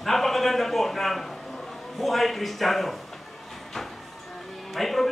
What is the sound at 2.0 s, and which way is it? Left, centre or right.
Speech, centre.